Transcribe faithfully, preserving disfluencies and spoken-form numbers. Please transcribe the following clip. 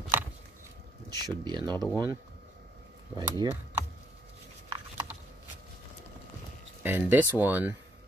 It should be another one right here. And this one.